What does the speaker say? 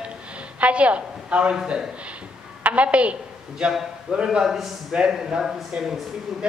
Hi Jill. How are you today? I'm happy. Good job. Well, everybody, this is Ben, and now he's having a speaking test.